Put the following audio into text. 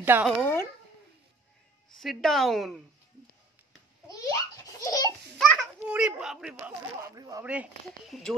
Down, sit down. ওরে বাপরে বাপরে বাপরে বাপরে।